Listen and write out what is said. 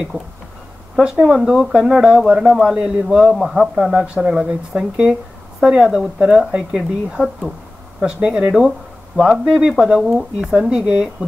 ಪ್ರಶ್ನೆ 1, ಕನ್ನಡ ವರ್ಣಮಾಲೆಯಲ್ಲಿರುವ ಮಹಾಪ್ರಾಣಾಕ್ಷರಗಳ ಸಂಖ್ಯೆ. ಸರಿಯಾದ ಉತ್ತರ ಆಯ್ಕೆ ಡಿ 10. ಪ್ರಶ್ನೆ 2, ವಾಗ್ದೇವಿ ಪದವು ಈ ಸಂಧಿಗೆ.